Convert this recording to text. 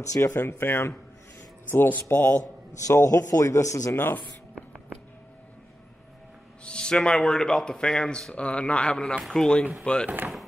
CFM fan. It's a little spall. So hopefully this is enough. Semi worried about the fans not having enough cooling, but